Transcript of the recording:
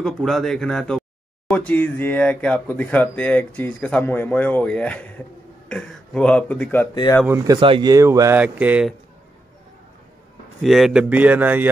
को पूरा देखना है तो वो चीज़ ये है कि आपको दिखाते हैं एक चीज़ के साथ मोए मोए हो गया है, वो आपको दिखाते हैं। अब उनके साथ ये हुआ है कि ये डब्बी है ना, ये।